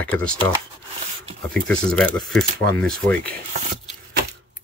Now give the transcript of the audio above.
Of the stuff. I think this is about the fifth one this week.